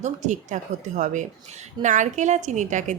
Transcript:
ঠিকঠাক হতে হবে। নারকেল আর চিনিটাকে।